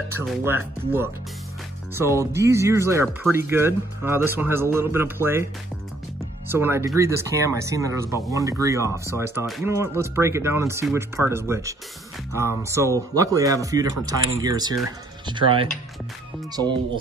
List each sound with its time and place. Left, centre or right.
0.2 s speech: centre
6.5 s speech: centre